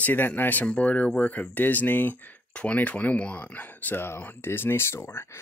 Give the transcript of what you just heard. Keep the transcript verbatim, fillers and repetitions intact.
See that nice embroidery work of Disney twenty twenty-one. So, Disney Store.